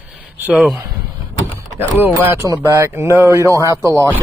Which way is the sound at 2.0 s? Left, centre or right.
Right.